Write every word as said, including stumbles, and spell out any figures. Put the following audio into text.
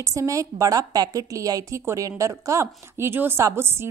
से मैं एक बड़ा पैकेट ले आई थी कोरिएंडर का, ये जो साबुत सीड।